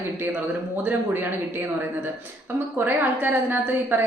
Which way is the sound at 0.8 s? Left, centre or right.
Right.